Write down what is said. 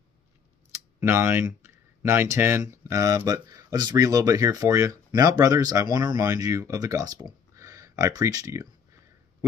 9, 10, but I'll just read a little bit here for you. Now, brothers, I want to remind you of the gospel I preached to you,